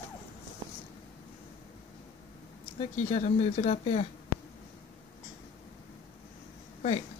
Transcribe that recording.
Look, you gotta move it up here. Wait.